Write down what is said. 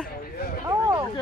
Oh.